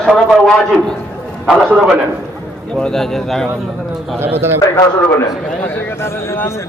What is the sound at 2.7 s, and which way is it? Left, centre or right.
Speech, centre.